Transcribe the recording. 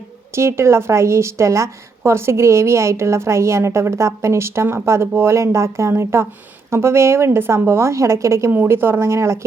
വറ്റിയിട്ടുള്ള fry ഇഷ്ടമല്ല, കുറച്ച് gravy ആയിട്ടുള്ള ഫ്രൈ ആണ് കേട്ടോ ഇവിടുത്തെ അപ്പനിഷ്ടം. അപ്പോൾ അതുപോലെ ഉണ്ടാക്കുകയാണ് കേട്ടോ. അപ്പോൾ വേവുണ്ട് സംഭവം. ഇടയ്ക്കിടയ്ക്ക് മൂടി തുറന്നിങ്ങനെ ഇളക്കി.